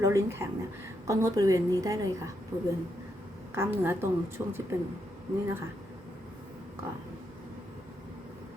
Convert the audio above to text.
แล้วลิ้นแข็งเนี่ยก็นวดบริเวณนี้ได้เลยค่ะบริเวณ กล้ามเนื้อตรงช่วงที่เป็นนี่นะคะ ก็